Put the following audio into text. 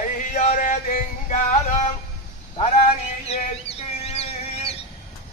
ஐயொரு திங்களும் தரணியிற்கு.